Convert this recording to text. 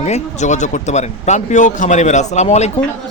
যোগাযোগ করতে পারেন। প্রাণপ্রিয় খামারি বেড়া, আসসালামু আলাইকুম।